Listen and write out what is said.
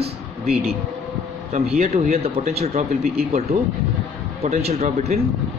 VD. From here to here the potential drop will be equal to potential drop between